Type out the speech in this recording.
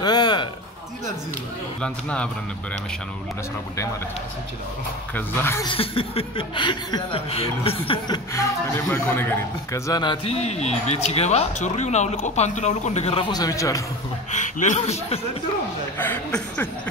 ትላንትና አብረን ነበር ያመሻነው ለስራ ጉዳይ ማለት ነው። ከዛ እኔ የማውቀው ነገር የለም። ከዛ ናቲ ቤት ሲገባ ሱሪውን አውልቆ ፓንቱን አውልቆ እንደገረፈው ሰምቻለሁ።